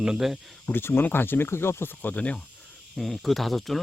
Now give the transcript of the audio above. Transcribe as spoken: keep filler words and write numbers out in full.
줬는데 우리 친구는 관심이 크게 없었었거든요. 음, 그 다섯 주는.